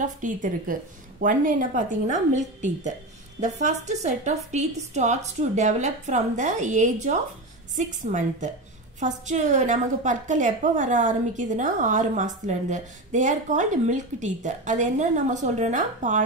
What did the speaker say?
Of teeth இருக்கு. ஒன்று என்ன பார்த்தீங்கன்னா milk teeth. The first set of teeth starts to develop from the age of 6 month. First நமக்கு பற்கள் எப்போ வர ஆரம்பிக்குதுன்னா 6 மாசத்துலேருந்து. They are called milk teeth. அது என்ன நம்ம சொல்கிறோன்னா பால்.